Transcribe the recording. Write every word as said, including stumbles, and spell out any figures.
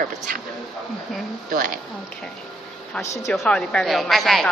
Herb 茶。嗯哼，对。 OK，好，十九号礼拜六马上到。